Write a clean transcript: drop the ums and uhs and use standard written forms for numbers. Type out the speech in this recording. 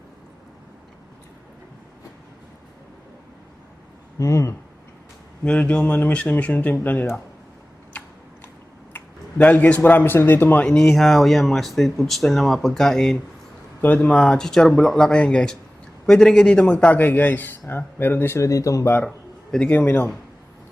Medyo manamis-namis yung timpla nila. Dahil guys, marami sila dito mga inihaw, yan, mga street food style na mga pagkain. Tulad ng mga chicharon bulaklak, ayan guys. Pwede rin kayo dito magtagay guys. Ha? Meron din sila dito bar. Pwede kayong minom.